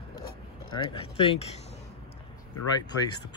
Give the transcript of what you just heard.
All right, I think the right place to